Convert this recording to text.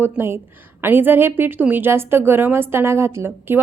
होत नाहीत. आणि जर हे पीठ तुम्ही जास्त गरम असताना घातलं किंवा